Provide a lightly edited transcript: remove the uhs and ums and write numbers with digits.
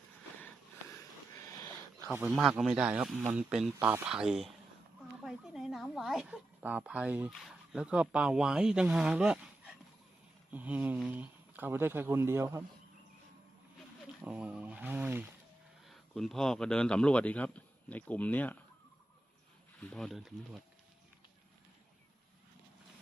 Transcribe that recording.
เข้าไปมากก็ไม่ได้ครับ มันเป็นป่าไผ่ ป่าไปที่ไหนน้ำไหว ป่าไผ่แล้วก็ป่าหวายต่างหากด้วย อื้อหือเข้าไปได้แค่คนเดียวครับ โอ้ย คุณพ่อก็เดินสำรวจอีกครับ ในกลุ่มเนี้ย คุณพ่อเดินสำรวจ